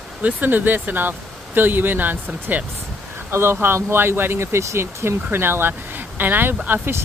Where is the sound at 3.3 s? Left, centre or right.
Right.